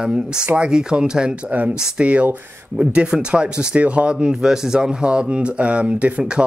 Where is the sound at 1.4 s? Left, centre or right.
Right.